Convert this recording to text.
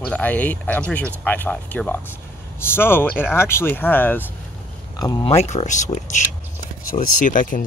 Or the i8? I'm pretty sure it's i5 gearbox. So it actually has a microswitch. So let's see if I can